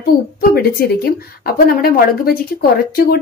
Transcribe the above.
അപ്പൊ ഉപ്പ് പിടിച്ചിരിക്കും. അപ്പൊ നമ്മുടെ മുളക് ബജിക്ക് കുറച്ചുകൂടി